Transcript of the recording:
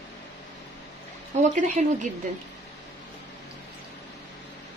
هو كده حلو جدا.